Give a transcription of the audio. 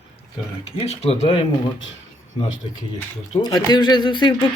Так, і складаємо, от у нас такий є лоточок. А ти вже з усіх боків.